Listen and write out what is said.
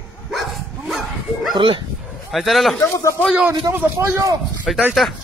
Córrele. Ahí está, Lalo. Necesitamos apoyo, necesitamos apoyo. Ahí está, ahí está.